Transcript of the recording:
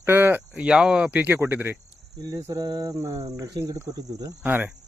ಯಾವ PK ಕೊಟ್ಟಿದ್ರಿ? ಇಲ್ಲಿ ಸರ ಮೆಣಸಿನ ಗಿಡ ಕೊಟ್ಟಿದ್ದೀವಿ ರೀ. ಹಾಂ ರೀ.